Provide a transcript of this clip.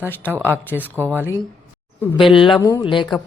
Stove off చేసుకోవాలి. బెల్లము లేకపోతే.